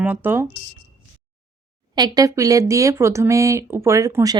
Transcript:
মতো। একটা প্লেট দিয়ে প্রথমে উপরের খোসা।